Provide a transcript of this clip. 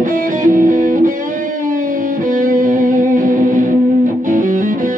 (no speech)